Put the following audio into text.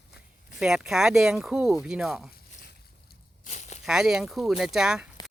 แฝดขาแดงคู่พี่น้อง ขาแดงคู่นะจ๊ะ